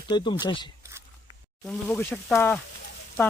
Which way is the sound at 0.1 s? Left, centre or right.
Centre.